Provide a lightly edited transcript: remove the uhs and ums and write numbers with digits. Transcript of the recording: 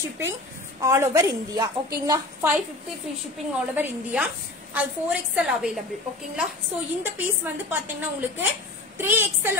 Shipping all over India, ஓகேங்களா? 550 free shipping all over India. அது 4XL available, ஓகேங்களா? So இந்த பீஸ் வந்து பாத்தீங்கன்னா உங்களுக்கு 3XL.